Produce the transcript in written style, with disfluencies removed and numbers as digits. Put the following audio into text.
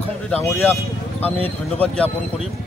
মুখ্যমন্ত্ৰী ডাঙৰীয়াক আমি ধন্যবাদ জ্ঞাপন কৰিম।